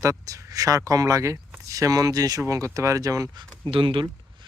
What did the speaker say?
অর্থাৎ সার কম লাগে সেমন জিনিস রোপণ করতে পারে, যেমন দুন্দুল।